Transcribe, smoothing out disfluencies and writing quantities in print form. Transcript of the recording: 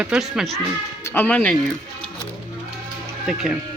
Торт смачний, а в мене ні. Таке.